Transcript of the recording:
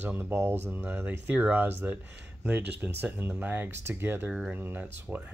On the balls, and they theorized that they had just been sitting in the mags together, and that's what